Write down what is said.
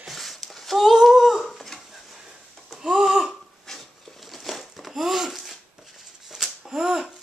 Oh. Oh. Oh. Oh.